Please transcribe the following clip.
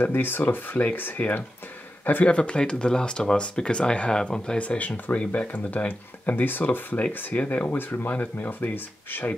These sort of flakes here. Have you ever played The Last of Us? Because I have on PlayStation 3 back in the day. And these sort of flakes here, they always reminded me of these shapes.